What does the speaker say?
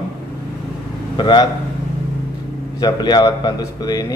Berat, bisa beli alat bantu seperti ini.